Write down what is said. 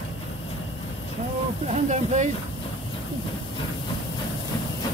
Oh, put your hand down, please.